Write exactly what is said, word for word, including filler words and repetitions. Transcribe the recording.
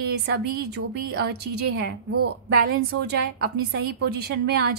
सभी जो भी चीज़ें हैं वो बैलेंस हो जाए, अपनी सही पोजीशन में आ जाए।